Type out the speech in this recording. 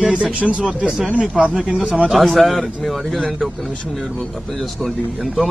ఈ సెక్షన్స్ వర్తిస్తాయని మీకు ప్రాథమికంగా సమాచారం సార్, మేము అడిగేదంటే ఒక్క నిమిషం మీరు అర్థం చేసుకోండి. ఎంతో.